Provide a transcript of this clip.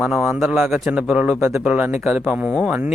మనం అందరిలాగా చిన్న పిల్లలు పెద్ద పిల్లలు అన్ని కలిపి అమ్మము. అన్ని.